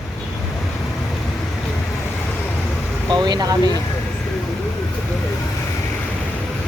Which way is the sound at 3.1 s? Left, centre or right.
Right.